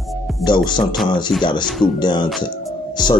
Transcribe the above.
Though sometimes he got to scoop down to certain.